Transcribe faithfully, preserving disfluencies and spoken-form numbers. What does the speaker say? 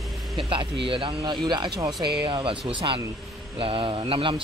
Hiện tại thì đang ưu đãi cho xe bản số sàn là năm mươi lăm.